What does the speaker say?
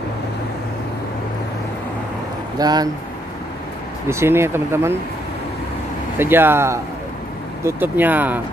Dan di sini teman-teman, sejak tutupnya